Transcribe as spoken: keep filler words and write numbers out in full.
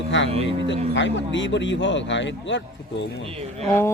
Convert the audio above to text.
ข้างนี่มีแต่ขายหมดดีบ่ดีพ่อขายเบิดทุกตัวมั่ว โอ้